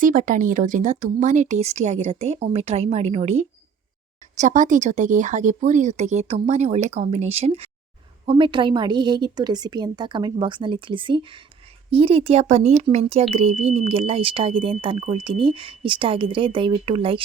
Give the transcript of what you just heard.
ಹಸಿ ಬಟಾಣಿ ಇರೋದ್ರಿಂದ ತುಂಬಾ ಟೇಸ್ಟಿಯಾಗಿರುತ್ತೆ. ಒಮ್ಮೆ ಟ್ರೈ ಮಾಡಿ ನೋಡಿ. ಚಪಾತಿ ಜೊತೆಗೆ ಹಾಗೆ ಪೂರಿ ಜೊತೆಗೆ ತುಂಬಾ ಒಳ್ಳೆ ಕಾಂಬಿನೇಷನ್. ಒಮ್ಮೆ ಟ್ರೈ ಮಾಡಿ ಹೇಗಿತ್ತು ರೆಸಿಪಿ ಅಂತ ಕಮೆಂಟ್ ಬಾಕ್ಸ್ನಲ್ಲಿ ತಿಳಿಸಿ. ಈ ರೀತಿಯ ಪನ್ನೀರ್ ಮೆಂತ್ಯ ಗ್ರೇವಿ ನಿಮಗೆಲ್ಲ ಇಷ್ಟ ಆಗಿದೆ ಅಂತ ಅಂದ್ಕೊಳ್ತೀನಿ. ಇಷ್ಟ ಆಗಿದ್ರೆ ದಯವಿಟ್ಟು ಲೈಕ್.